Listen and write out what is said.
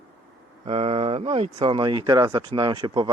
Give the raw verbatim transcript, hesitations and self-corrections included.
E, No i co? No i teraz zaczynają się poważne.